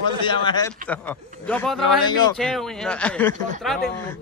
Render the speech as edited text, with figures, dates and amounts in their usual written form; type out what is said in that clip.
¿Cómo se llama esto? Yo puedo trabajar en Micheo, mi gente. Contrátenme.